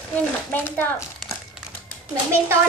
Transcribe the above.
Nên mực bento. Mực bento.